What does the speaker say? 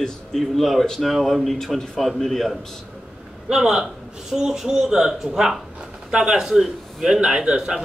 Is even lower. It's now only 25 milliohms. 那么输出的阻抗大概是原来的三。